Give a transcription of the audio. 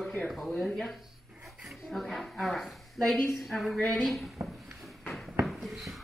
Careful, will you? Okay, all right. Ladies, are we ready?